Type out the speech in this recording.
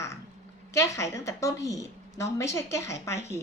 ๆ แก้ไขตั้งแต่ต้นเหตุเนาะไม่ใช่แก้ไขปลายเหตุ